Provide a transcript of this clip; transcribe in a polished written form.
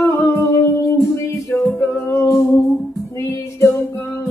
Please don't go. Please don't go.